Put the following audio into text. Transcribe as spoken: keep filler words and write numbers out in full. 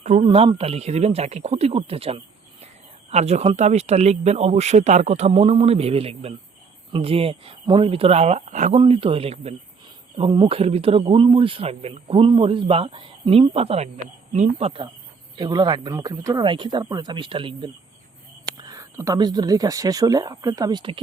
নামটা লিখে দিবেন যাকে ক্ষতি করতে চান। আর যখন তাবিজটা লিখবেন অবশ্যই তার কথা মনে মনে ভেবে লিখবেন, যে মনের ভিতরে রাগান্বিত হয়ে লিখবেন। এবং মুখের ভিতরে গোলমরিচ রাখবেন, গোলমরিচ বা নিম পাতা রাখবেন, নিম পাতা এগুলো রাখবেন মুখের ভিতরে রাখি তারপরে তাবিজটা লিখবেন। তো তাবিজ লেখা শেষ হলে আপনি তাবিজটা।